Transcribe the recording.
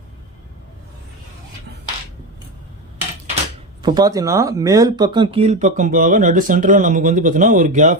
இப்போ பார்த்தீங்கன்னா மேல் பக்கம் கீழ் பக்கம் போக நடு சென்டரில் நமக்கு வந்து பார்த்தீங்கன்னா ஒரு கேப்.